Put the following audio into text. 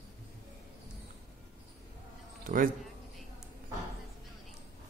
तो गाइस।